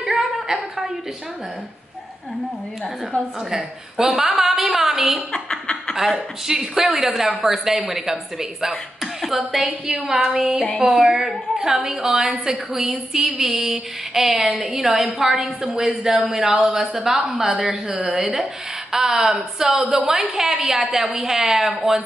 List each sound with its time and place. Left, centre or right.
0.0 s a sound: centre
3.4 s a woman's voice: centre
5.3 s snicker: centre
6.1 s a woman's voice: centre
14.4 s a woman's voice: right
15.1 s a woman's voice: centre
17.5 s a woman's voice: right
18.0 s a woman's voice: centre